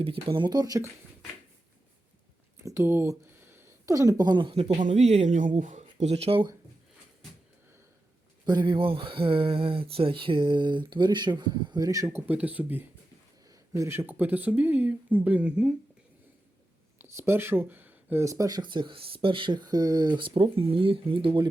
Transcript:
Собі, типу, на моторчик. То теж непогано віє, я в нього був, позичав, перевівав цей, вирішив купити собі. Вирішив купити собі і, блін, ну, з перших спроб мені доволі.